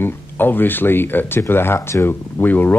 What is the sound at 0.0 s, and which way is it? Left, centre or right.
Speech, left.